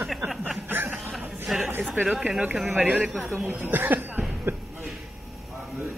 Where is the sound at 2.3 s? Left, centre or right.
Centre.